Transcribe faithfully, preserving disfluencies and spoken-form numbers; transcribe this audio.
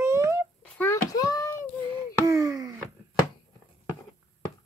Stop.